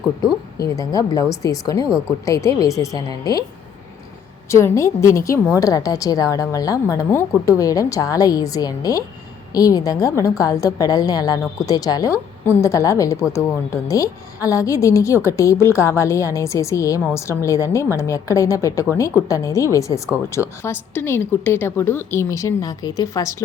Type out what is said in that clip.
కుట్టు ఈ విధంగా బ్లౌజ్ తీసుకొని ఒక కుట్టు అయితే వేసేసానండి. చూడండి, దీనికి మోటార్ అటాచ్ అయ్యి రావడం వల్ల మనము కుట్టు వేయడం చాలా ఈజీ అండి. ఈ విధంగా మనం కాలుతో పెడల్ని అలా నొక్కితే చాలు, ముందుకలా వెళ్ళిపోతూ ఉంటుంది. అలాగే దీనికి ఒక టేబుల్ కావాలి అనేసి ఏం అవసరం లేదండి. మనం ఎక్కడైనా పెట్టుకొని కుట్టు అనేది వేసేసుకోవచ్చు. ఫస్ట్ నేను కుట్టేటప్పుడు ఈ మిషన్ నాకైతే ఫస్ట్లో